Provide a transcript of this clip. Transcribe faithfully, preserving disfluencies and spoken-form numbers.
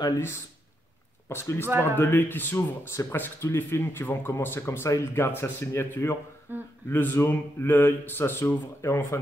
Alice. Parce que l'histoire Voilà. de l'œil qui s'ouvre, c'est presque tous les films qui vont commencer comme ça. Il garde sa signature, Mm. le zoom, l'œil, ça s'ouvre, et en fin.